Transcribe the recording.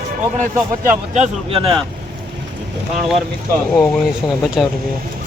1950, 50 રૂપિયાને ત્રણ વાર મિત્ર. 1950 રૂપિયા.